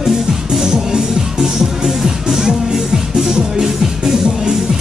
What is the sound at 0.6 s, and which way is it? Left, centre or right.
Music, centre.